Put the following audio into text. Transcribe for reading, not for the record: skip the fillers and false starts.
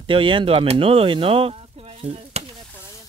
Esté oyendo a menudo y no.